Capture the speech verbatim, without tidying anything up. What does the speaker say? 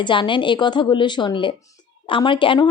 জানেন এই কথাগুলো শুনলে। আমার কেন।